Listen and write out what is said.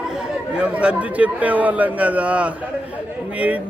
మేము సర్ది చెప్పేవాళ్ళం కదా. మీ.